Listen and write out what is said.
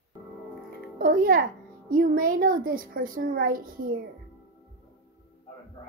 Oh yeah, you may know this person right here.